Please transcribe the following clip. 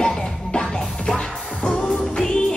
밤에 와. 우리.